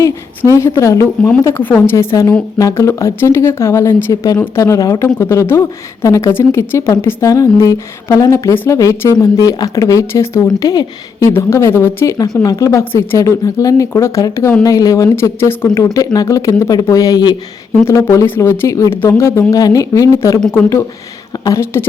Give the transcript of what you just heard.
స్నేహితురాలు మమతకు ఫోన్ చేశాను. నగలు అర్జెంటుగా కావాలని చెప్పాను. తను రావటం కుదరదు, తన కజిన్కి ఇచ్చి పంపిస్తాను అంది. పలానా ప్లేస్లో వెయిట్ చేయమంది. అక్కడ వెయిట్ చేస్తూ ఉంటే ఈ దొంగ వెధ వచ్చి నాకు నగల బాక్స్ ఇచ్చాడు. నగలన్నీ కూడా కరెక్ట్గా ఉన్నాయి లేవని చెక్ చేసుకుంటూ ఉంటే నగలు కింద పడిపోయాయి. ఇంతలో పోలీసులు వచ్చి వీడు దొంగ దొంగ అని వీడిని తరుముకుంటూ అరెస్ట్.